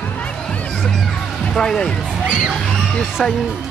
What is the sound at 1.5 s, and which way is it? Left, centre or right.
Speech, centre.